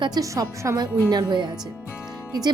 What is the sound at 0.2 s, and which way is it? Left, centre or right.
Speech, right.